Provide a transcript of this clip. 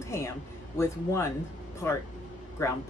Ham with 1 part ground.